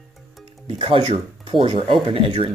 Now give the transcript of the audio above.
Because your pores are open as you're in